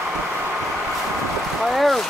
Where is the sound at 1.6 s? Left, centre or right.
Centre.